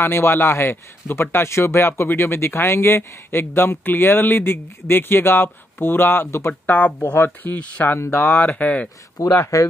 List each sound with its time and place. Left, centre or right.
0.0 s speech: left
6.6 s speech: left
8.0 s speech: left
9.2 s speech: left